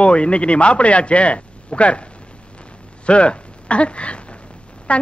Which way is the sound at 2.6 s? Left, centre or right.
Left.